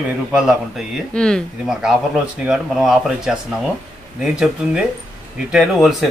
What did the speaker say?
1000 రూపాయలు దాకా ఉంటాయి. ఇది మనకు ఆఫర్లో వచ్చినాయి కాబట్టి మనం ఆఫర్ ఇచ్చేస్తున్నాము. నేను చెప్తుంది రిటైల్, హోల్సేల్.